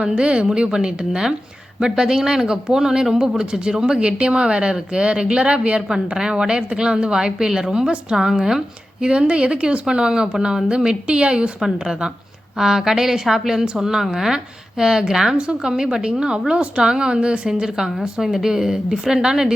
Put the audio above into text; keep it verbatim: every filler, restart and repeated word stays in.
வந்து முடிவு பண்ணிட்டு இருந்தேன். பட் பார்த்திங்கன்னா எனக்கு போனோடனே ரொம்ப பிடிச்சிருச்சு. ரொம்ப கெட்டியமாக வேறு இருக்குது. ரெகுலராக வியர் பண்ணுறேன். உடையறதுக்குலாம் வந்து வாய்ப்பே இல்லை. ரொம்ப ஸ்ட்ராங்கு. இது வந்து எதுக்கு யூஸ் பண்ணுவாங்க அப்படின்னா வந்து மெட்டியாக யூஸ் பண்ணுறது தான். கடையில் ஷாப்லேயே வந்து சொன்னாங்க. கிராம்ஸும் கம்மி, பார்த்திங்கன்னா அவ்வளோ ஸ்ட்ராங்காக வந்து செஞ்சுருக்காங்க. ஸோ இந்த டி டிஃப்ரெண்ட்டான.